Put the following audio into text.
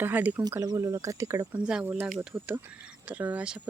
हळदी कुंकाला बोलवलं का तिकडं पण जावं लागत होतं. तर अशा.